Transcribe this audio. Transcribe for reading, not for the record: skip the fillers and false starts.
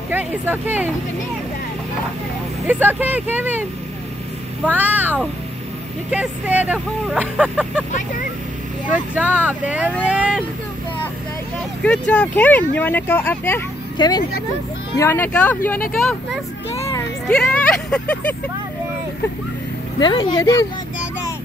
Kevin, it's okay. It's okay, Kevin. Wow. You can stay the whole ride. My turn? Good job, Devin. Good job, Kevin. You wanna go up there? Kevin, you wanna go? You wanna go? I'm scared. Scared. Devin, you did.